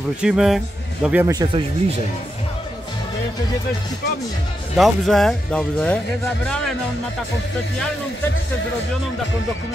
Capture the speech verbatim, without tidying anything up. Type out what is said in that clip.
Wrócimy, dowiemy się coś bliżej. Może jeszcze się coś przypomni. Dobrze, dobrze. Nie zabrałem, on ma taką specjalną teczkę zrobioną, taką dokumentację.